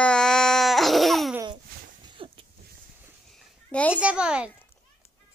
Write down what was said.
Guys,